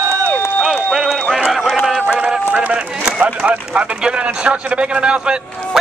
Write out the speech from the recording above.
Oh, wait a minute, wait a minute, wait a minute, wait a minute, wait a minute. I've been given an instruction to make an announcement.